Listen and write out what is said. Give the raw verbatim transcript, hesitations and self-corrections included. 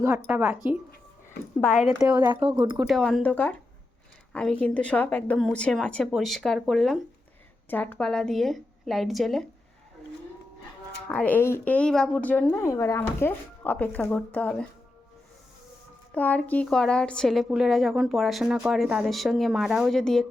ঘরটা বাকি। বাইরেতেও দেখো ঘুটঘুটে অন্ধকার। আমি কিন্তু সব একদম মুছে মাছে পরিষ্কার করলাম ঝাটপালা দিয়ে, লাইট জ্বেলে। আর এই এই বাবুর জন্য এবারে আমাকে অপেক্ষা করতে হবে। তো আর কি করার, ছেলেপুলেরা যখন পড়াশোনা করে তাদের সঙ্গে মারাও যদি।